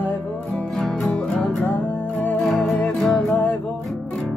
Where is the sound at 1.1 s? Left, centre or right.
Centre.